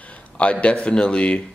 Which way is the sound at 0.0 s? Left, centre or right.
Left.